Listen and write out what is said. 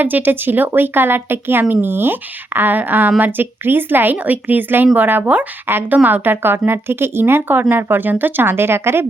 যেটা ছিল ওই কালারটাকে আমি নিয়ে আর আমার যে ক্রিজ লাইন, ওই ক্রিজ লাইন বরাবর একদম আউটার কর্নার থেকে ইনার কর্নার পর্যন্ত চাঁদের আকারে।